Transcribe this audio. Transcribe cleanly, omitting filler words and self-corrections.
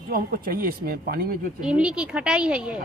जो हमको चाहिए इसमें पानी में जो चाहिए। इमली की खटाई है ये।